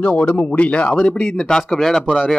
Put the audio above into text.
உடம்பு முடியல, அவர் எப்படி இந்த டாஸ்க்கை விளையாட போறாரு.